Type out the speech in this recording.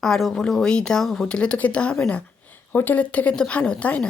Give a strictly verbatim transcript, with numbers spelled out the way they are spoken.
আর ও বললো ওই দাও, হোটেলে তো খেতে হবে না, হোটেলের থেকে তো ভালো, তাই না?